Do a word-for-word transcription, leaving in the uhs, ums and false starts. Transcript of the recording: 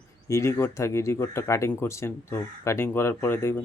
ED code থাকে, ED কোডটা cutting করছেন, তো কাটিং করার পরে দেখবেন।